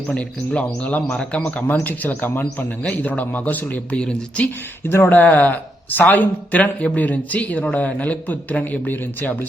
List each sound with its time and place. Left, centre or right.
0.1 s speech: left
3.9 s speech: centre
4.9 s speech: left